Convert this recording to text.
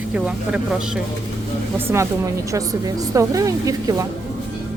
Кіло, перепрошую. Бо сама думаю, нічого собі. 100 гривень пів кіло.